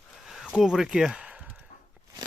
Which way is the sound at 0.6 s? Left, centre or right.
Centre.